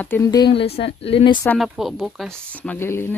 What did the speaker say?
Matinding linisan na po bukas. Maglilinis.